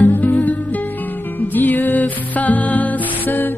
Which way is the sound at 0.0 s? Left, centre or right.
Left.